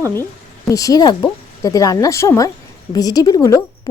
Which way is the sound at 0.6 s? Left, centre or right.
Centre.